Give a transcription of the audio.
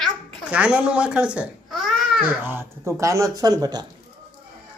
કાનાનું માખણ છે? હા, તો તું કાના જ છો ને બેટા.